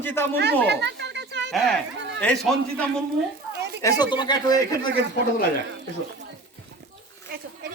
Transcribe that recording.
সঞ্চিতা মুর্মু, হ্যাঁ, এই সঞ্চিতা মুর্মু, এসো, তোমাকে একটু এখান থেকে ফটো তোলা যায়, এসো।